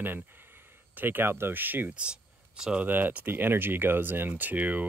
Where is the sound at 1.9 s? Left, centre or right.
Centre.